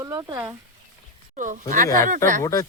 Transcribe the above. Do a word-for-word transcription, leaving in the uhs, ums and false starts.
ষোলোটা, আঠারোটা। একটা বোটে।